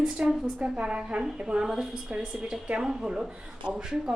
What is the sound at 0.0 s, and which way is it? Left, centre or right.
Speech, right.